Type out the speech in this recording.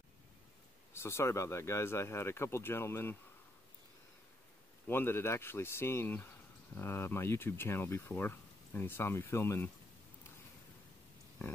So sorry about that, guys. I had a couple gentlemen, one that had actually seen my YouTube channel before, and he saw me filming.